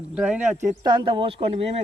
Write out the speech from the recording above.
Drainage చెత్త అంతా పోసుకొని మేమే.